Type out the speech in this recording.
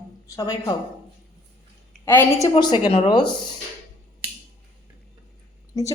সবাই খাও। এই নিচে পড়ছে কেন রোজ? নিচে।